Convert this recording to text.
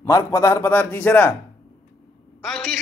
Mark 16:16 తీసారా?